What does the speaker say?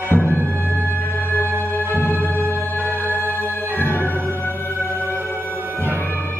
(no speech)